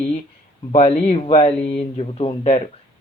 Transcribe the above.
బలి ఇవ్వాలి అని చెబుతూ ఉంటారు.